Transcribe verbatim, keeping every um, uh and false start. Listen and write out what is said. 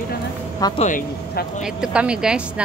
Ito kami guys.